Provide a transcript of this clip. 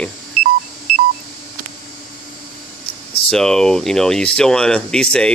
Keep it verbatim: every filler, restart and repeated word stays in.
So, you know, you still want to be safe.